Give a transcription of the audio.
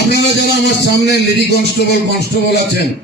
আপনারা যারা আমার সামনে lady constable constable আছেন।